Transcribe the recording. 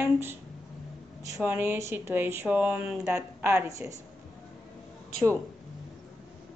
Funny situation that arises. 2.